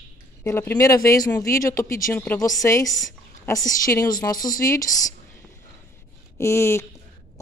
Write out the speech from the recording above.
Pela primeira vez num vídeo eu tô pedindo para vocês assistirem os nossos vídeos e